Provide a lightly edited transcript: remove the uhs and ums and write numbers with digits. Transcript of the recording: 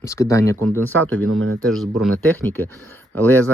скидання конденсату. Він у мене теж з бронетехніки. Але я